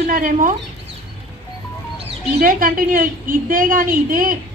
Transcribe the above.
ఉన్నారేమో, ఇదే కంటిన్యూ, ఇదే కానీ ఇదే.